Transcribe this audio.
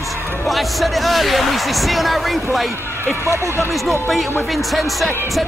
But I said it earlier, and we see on our replay, if Bubblegum is not beaten within 10 seconds, 10